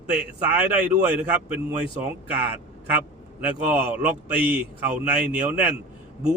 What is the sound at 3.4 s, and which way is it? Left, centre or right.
Speech, centre.